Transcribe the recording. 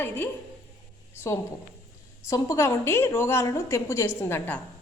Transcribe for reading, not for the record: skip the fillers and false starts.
ఇది సోంపు, సొంపుగా ఉండి రోగాలను తెంపు చేస్తుందంట.